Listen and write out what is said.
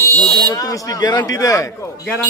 মধুর মতো মিষ্টি গ্যারান্টি দেয়। গ্যারান্টি।